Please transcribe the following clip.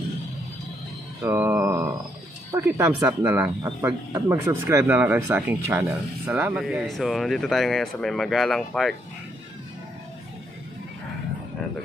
So, paki-thumbs up na lang at mag-subscribe na lang kayo sa aking channel. Salamat, guys. So, nandito tayo ngayon sa may Magalang Park. Ito.